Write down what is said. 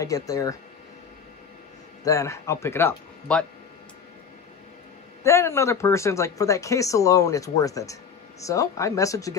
I get there, then I'll pick it up. But then another person's like, for that case alone, it's worth it. So I messaged the